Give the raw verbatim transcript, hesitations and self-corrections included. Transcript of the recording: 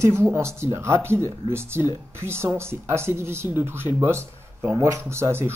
Mettez-vous en style rapide, le style puissant, c'est assez difficile de toucher le boss. Enfin, moi je trouve ça assez